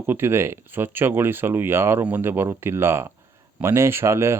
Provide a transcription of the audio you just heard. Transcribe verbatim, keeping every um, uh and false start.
ಕೂತಿದೆ. ಸ್ವಚ್ಛಗೊಳಿಸಲು ಯಾರೂ ಮುಂದೆ ಬರುತ್ತಿಲ್ಲ. ಮನೆ, ಶಾಲೆ.